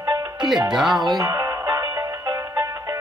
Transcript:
Que legal, hein?